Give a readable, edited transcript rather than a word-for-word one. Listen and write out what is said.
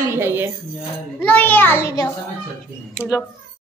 है ये। लो, ये वाली दो। लो।